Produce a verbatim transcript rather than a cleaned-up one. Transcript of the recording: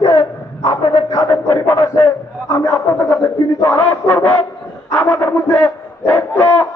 আপনাদের খাদেম করে পাঠাচ্ছে। আমি আপনাদের কাছে বিনীত আরজ করবো, আমাদের মধ্যে ঐক্য।